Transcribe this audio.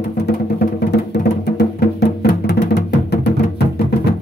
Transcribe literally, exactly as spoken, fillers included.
(no speech)